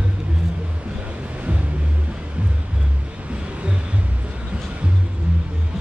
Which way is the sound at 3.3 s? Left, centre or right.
Right.